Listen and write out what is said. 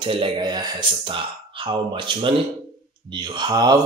Intee le'eg ayaa haysataa? How much money do you have?